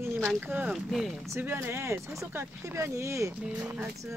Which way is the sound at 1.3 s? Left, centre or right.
Right.